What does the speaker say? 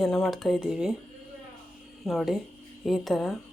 ಮಾಡ್ತಾಯಿದ್ದೀವಿ ನೋಡಿ ಈ ಥರ.